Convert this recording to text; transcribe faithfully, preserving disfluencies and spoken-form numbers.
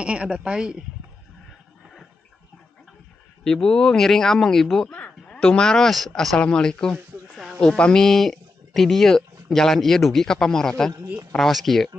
Eh, ada tai. Ibu ngiring ameng, Ibu. Tumaros, assalamualaikum. Upami ti dieu jalan ieu dugi ka Pamorotan? Raos kieu.